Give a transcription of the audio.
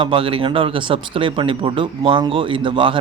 பார்க்குறீங்கன்னா அவருக்கு சப்ஸ்கிரைப் பண்ணி போட்டு வாங்கோ இந்த வாகன.